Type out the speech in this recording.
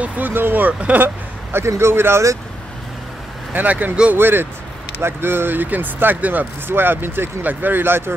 Food no more. I can go without it, and I can go with it. You can stack them up. This is why I've been taking like very lighter.